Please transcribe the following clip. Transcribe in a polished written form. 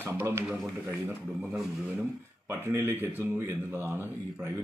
ശമ്പളം മുഴുവൻ കൊണ്ട് കഴിയുന്ന കുടുംബങ്ങൾ മുഴുവനും പട്ടിണിയിലേക്ക് എത്തുന്നു എന്നുള്ളതാണ് ഈ പ്രൈവറ്റ്.